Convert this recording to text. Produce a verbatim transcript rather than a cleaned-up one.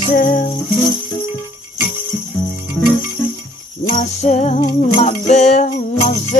Myself, myself, my belle, myself.